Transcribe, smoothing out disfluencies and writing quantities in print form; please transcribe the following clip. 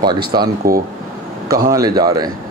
पाकिस्तान को कहाँ ले जा रहे हैं।